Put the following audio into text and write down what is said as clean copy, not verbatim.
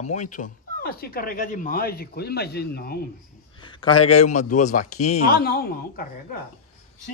Muito? Ah, se carregar demais e coisa, mas não. Carrega aí uma, duas vaquinhas. Ah, não, não, carrega.